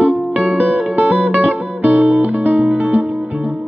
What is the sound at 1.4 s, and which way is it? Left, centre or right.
Music, right.